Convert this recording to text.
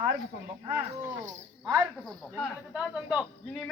யாருக்கு சொந்தம்? யாருக்கு சொந்தம்? எங்களுக்கு தான் சொந்தம். இனிமே.